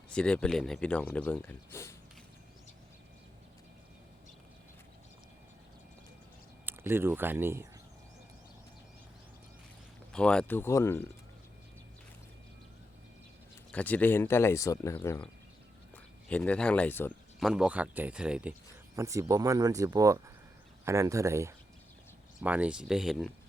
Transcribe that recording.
สิได้ไปเล่นให้พี่น้องได้เบิ่งกัน ฤดูกาลนี้ เพราะว่าทุกคนก็สิได้เห็นแต่ไลฟ์สดนะครับพี่น้อง เห็นแต่ทางไลฟ์สด มันบ่คักใจเท่าใดเด้ มันสิบ่มัน มันสิบ่อันนั้นเท่าใด บาดนี้สิได้เห็น